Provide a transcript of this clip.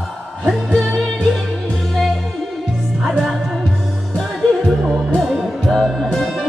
흔들린 내 사랑 어디로 갈까?